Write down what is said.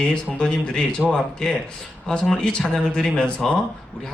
성도님들이 저와 함께 정말 이 찬양을 드리면서 우리.